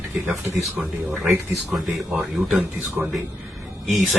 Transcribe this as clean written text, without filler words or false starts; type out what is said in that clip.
Left తీసుకోండి are right తీసుకోండి are you turn తీసుకోండి, ఈ.